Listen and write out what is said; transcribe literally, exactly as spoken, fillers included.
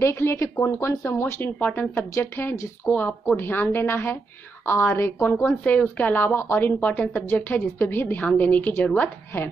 देख लिया कि कौन कौन से most important subject हैं जिसको आपको ध्यान देना है और कौन कौन से उसके अलावा और इम्पोर्टेंट सब्जेक्ट है जिस पे भी ध्यान देने की ज़रूरत है।